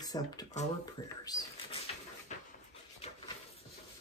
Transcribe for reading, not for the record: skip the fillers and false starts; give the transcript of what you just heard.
Accept our prayers.